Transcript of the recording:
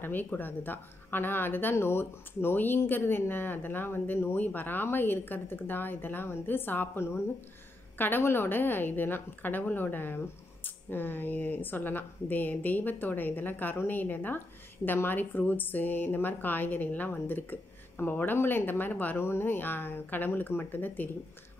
வரவே கூடாது தான். ஆனால் அதுதான் நோய்ங்கிறது என்ன, அதெல்லாம் வந்து நோய் வராமல் இருக்கிறதுக்கு தான் இதெல்லாம் வந்து சாப்பிடணுன்னு கடவுளோட இதெல்லாம், கடவுளோட சொல்லலாம், தெய்வத்தோட இதெல்லாம் கருணையில் தான் இந்த மாதிரி ஃப்ரூட்ஸு, இந்த மாதிரி காய்கறிகள்லாம் வந்திருக்கு. நம்ம உடம்புல இந்த மாதிரி வரும்னு கடவுளுக்கு மட்டும்தான் தெரியும்.